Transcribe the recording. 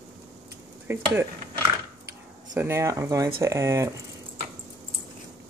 Tastes good. So now I'm going to add